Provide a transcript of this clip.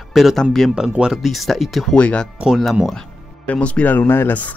pero también vanguardista y que juega con la moda. Podemos mirar una de las